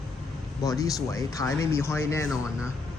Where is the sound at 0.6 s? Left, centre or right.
Centre.